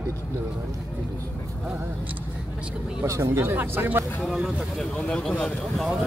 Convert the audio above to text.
Ekiple beraber geliyoruz. Başkanım gelin.